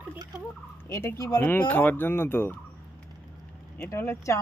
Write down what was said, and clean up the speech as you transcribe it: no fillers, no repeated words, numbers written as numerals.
এটা কি বলো তো? খাওয়ার জন্য তো। এটা হলো।